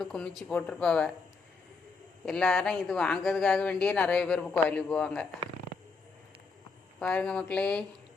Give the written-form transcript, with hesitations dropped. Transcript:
குமிச்சு போட்டிருப்பாவ. எல்லாரும் இது வாங்கிறதுக்காக வேண்டியே நிறைய பேர் கோயிலுக்கு போவாங்க. பாருங்கள் மக்களே.